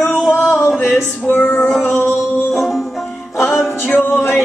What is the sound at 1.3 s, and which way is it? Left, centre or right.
Music, left.